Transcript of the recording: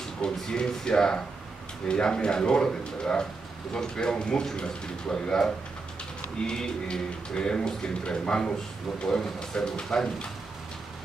Su conciencia le llame al orden, ¿verdad? Nosotros creemos mucho en la espiritualidad y creemos que entre hermanos no podemos hacernos daño.